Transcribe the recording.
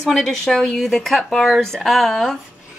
Just wanted to show you the cut bars of